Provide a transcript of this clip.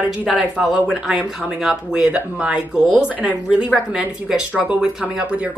That I follow when I am coming up with my goals, and I really recommend if you guys struggle with coming up with your